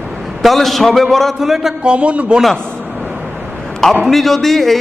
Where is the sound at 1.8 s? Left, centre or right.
Right.